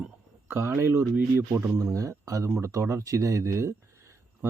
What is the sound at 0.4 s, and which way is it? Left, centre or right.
Speech, right.